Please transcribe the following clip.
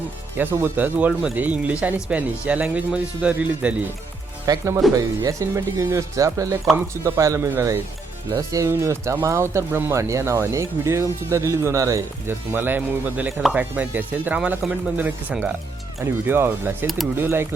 यासोबतच वर्ल्डमध्ये इंग्लिश आणि स्पॅनिश या लँग्वेजमध्ये सुद्धा रिलीज झाली. फॅक्ट नंबर 5, या सिनेमॅटिक युनिव्हर्सचा आपल्याला एक कॉमिकसुद्धा पाहायला मिळणार आहे. प्लस या युनिव्हर्सचा महाअवतार ब्रह्मांड या नावाने एक व्हिडिओ गेमसुद्धा रिलीज होणार आहे. जर तुम्हाला या मूवीबद्दल एखादा फॅक्ट माहिती असेल तर आम्हाला कमेंटमध्ये नक्की सांगा आणि व्हिडिओ आवडला असेल तर व्हिडिओ लाईक.